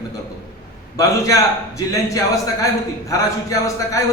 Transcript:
करतो. बाजूच्या जिल्ह्यांची अवस्था काय होती, धाराशिवची अवस्था काय होती?